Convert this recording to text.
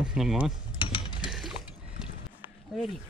Never mind. 30.